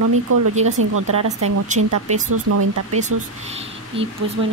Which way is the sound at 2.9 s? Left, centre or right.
Centre.